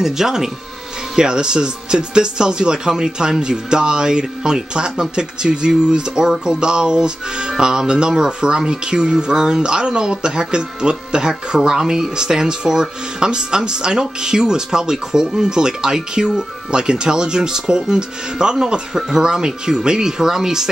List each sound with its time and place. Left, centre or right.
0.0 s speech: centre